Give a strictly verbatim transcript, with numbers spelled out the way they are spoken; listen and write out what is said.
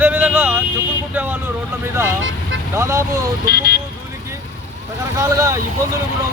అదేవిధంగా చెప్పులు కుట్టే వాళ్ళు రోడ్ల మీద దాదాపు దుమ్ముకు ధూళికి రకరకాలుగా ఇబ్బందులు గురవుతున్నారు.